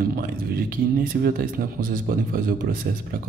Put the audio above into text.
Mais um vídeo aqui. Nesse vídeo eu tô ensinando como vocês podem fazer o processo para